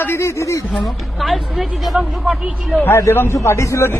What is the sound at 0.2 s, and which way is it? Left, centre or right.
Speech, left.